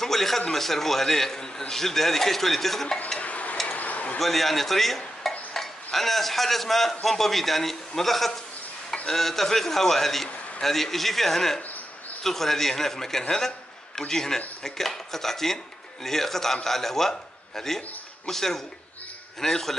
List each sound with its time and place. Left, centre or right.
0.0 s speech: centre
3.2 s stir: left
3.6 s a sound: left
4.2 s a man's voice: centre